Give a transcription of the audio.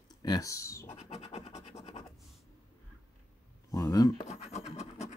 S. One of them.